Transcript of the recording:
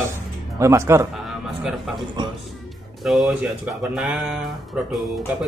Oh, masker. Masker bagus, Bos. Terus ya juga pernah produk apa.